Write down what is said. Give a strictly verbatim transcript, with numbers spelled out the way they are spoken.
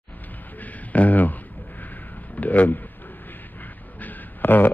Oh. Um, uh,